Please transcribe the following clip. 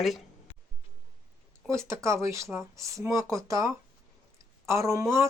Ось така вийшла смакота, аромат.